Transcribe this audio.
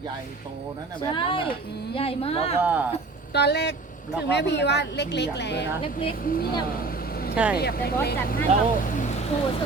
ใหญ่โตนั้นนะแบบนั้นนะ ใหญ่มาก แล้วก็ ตอนแรกคือแม่พีว่าเล็กๆแล้ว เล็กๆเงียบ ใช่ แต่บอสจัดให้ แล้ว โอ้โห